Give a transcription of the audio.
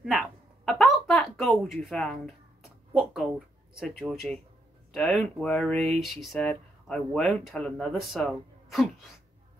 Now, about that gold you found. What gold? Said Georgie. Don't worry, she said. I won't tell another soul. Humph.